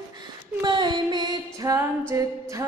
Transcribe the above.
ไม่มีทางจะท